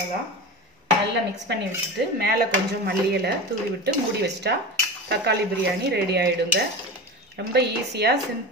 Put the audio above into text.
நல்லா மிக்ஸ் பண்ணி விட்டுட்டு மேலே கொஞ்சம் மல்லி இலை தூவி விட்டு மூடி வச்சிட்டா தக்காளி பிரியாணி ரெடி ஆகிடுங்க. ரொம்ப ஈஸியாக.